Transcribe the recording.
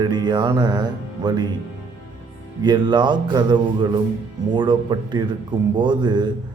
நேரடியான வழி. எல்லா கதவுகளும் மூடப்பட்டிருக்கும்போது.